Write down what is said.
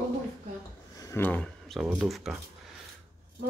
Zawodówka. No, zawodówka.